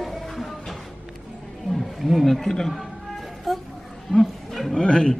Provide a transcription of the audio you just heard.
Nina, titta. Hej.